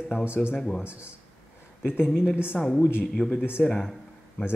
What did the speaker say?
Os seus negócios. Determina-lhe saúde e obedecerá, mas.